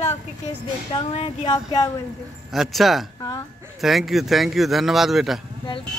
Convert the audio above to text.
आपके केस देखता हूँ मैं कि आप क्या बोलते हो। अच्छा। हाँ। Thank you, thank you, धन्यवाद बेटा।